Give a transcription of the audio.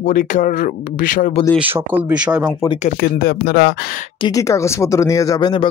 পরীক্ষার বিষয়বলি সকল বিষয় এবং পরীক্ষার কেন্দ্রে আপনারা কি কি কাগজপত্র নিয়ে যাবেন এবং